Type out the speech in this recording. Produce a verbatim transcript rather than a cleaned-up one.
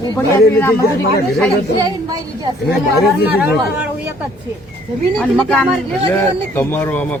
બારે નથી ગયા, અમારા ઘરે જ હતા. અમે બારે જ નથી જતા. વાળું એક જ છે. અને મકાન એટલે તમારો આમાં.